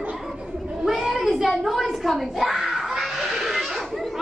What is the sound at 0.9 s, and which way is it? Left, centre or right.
Child singing, centre.